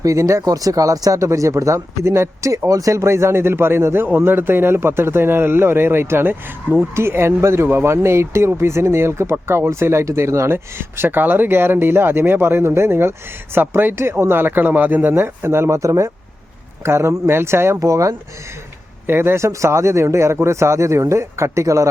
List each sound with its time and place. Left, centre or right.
0.0 s a man's voice: right
19.0 s a man's voice: right